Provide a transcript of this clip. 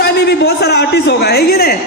में भी बहुत सारा आर्टिस्ट होगा, है कि नहीं?